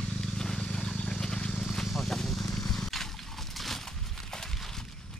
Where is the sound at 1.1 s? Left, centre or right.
Centre.